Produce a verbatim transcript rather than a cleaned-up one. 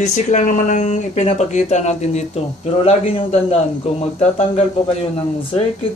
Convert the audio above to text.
Basic lang naman ang ipinapakita natin dito. Pero lagi niyong tandaan, kung magtatanggal po kayo ng circuit